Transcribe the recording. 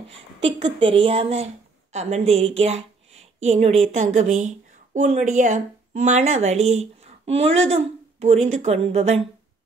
திக்கு தெரியாமல் அமர்ந்து இருக்கிறாய். என்னுடைய தங்கமே, உன்னுடைய மன வலியை முழுதும் புரிந்து கொள்பவன்.